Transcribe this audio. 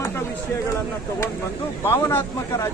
ವಿಷಯಗಳನ್ನ ತಗೊಂಡು ಬಂದು ಭಾವನಾತ್ಮಕ.